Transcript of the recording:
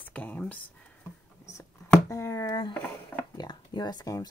Games. So there, yeah, U.S. Games.